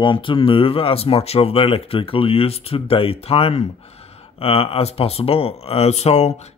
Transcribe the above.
Want to move as much of the electrical use to daytime as possible. So.